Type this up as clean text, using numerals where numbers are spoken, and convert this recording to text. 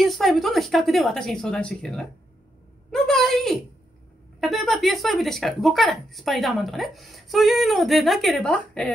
PS5 との比較で私に相談してきてるのね。の場合、例えば PS5 でしか動かないスパイダーマンとかね。そういうのでなければ、